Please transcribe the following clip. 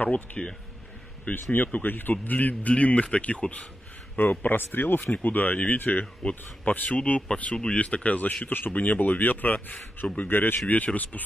Короткие. То есть нету каких-то длинных таких вот прострелов никуда. И видите, вот повсюду, повсюду есть такая защита, чтобы не было ветра, чтобы горячий ветер.